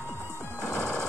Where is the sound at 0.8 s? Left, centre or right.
Centre.